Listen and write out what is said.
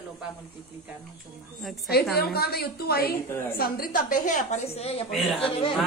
Lo va a multiplicar mucho más. Ella tiene un canal de YouTube ahí, Sandrita PG, aparece ella, por si quiere ver.